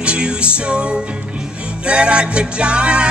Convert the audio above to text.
You so that I could die.